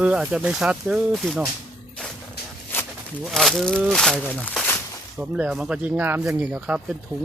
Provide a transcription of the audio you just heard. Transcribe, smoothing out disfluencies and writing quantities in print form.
อาจจะไม่ชัดเด้อพี่น้อง ดูเอาเด้อใครก่อนนะ สมแล้วมันก็จะงามอย่างนี้แหละครับ เป็นถุง